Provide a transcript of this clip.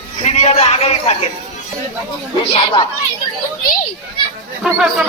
সিরিয়ালে আগেই থাকেন। 20,000।